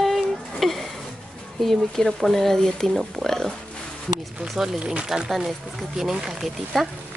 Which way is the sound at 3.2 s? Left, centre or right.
Centre.